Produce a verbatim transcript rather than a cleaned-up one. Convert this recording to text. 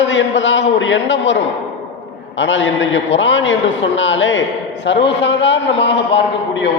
என்பதாக ஒரு எண்ணம் வரும். ஆனால் இன்றைக்கு குர்ஆன் என்று சொன்னாலே சர்வசாதாரணமாக பார்க்கக்கூடிய.